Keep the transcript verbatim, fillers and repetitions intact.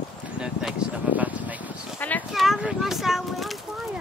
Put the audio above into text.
No thanks, I'm about to make myself. Can I have my sandwich?